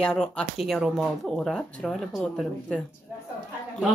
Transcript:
Olib kelgan ro'molni o'rab, chiroyli qilib o'tiribdi.